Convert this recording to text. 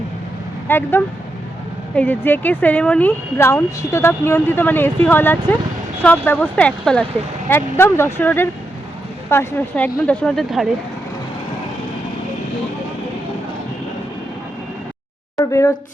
একদম এই যে JK ceremony ground, শীততাপ নিয়ন্ত্রিত, মানে এসি হল আছে, সব ব্যবস্থা একতলাতে, একদম যশোর রোডের পাশে, একদম যশোর রোডের ধারে। বেরোচ্ছি।